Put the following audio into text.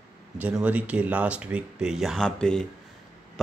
जनवरी के last week पे यहाँ पे।